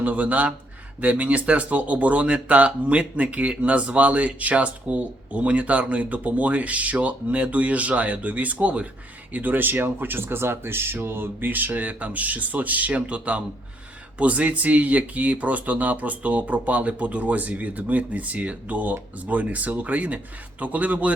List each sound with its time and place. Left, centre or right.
0.0 s speech: right